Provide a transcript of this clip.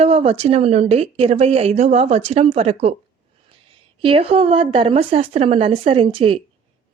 వచనం నుండి 25వ వచనం వరకు. యెహోవా ధర్మశాస్త్రముననుసరించి.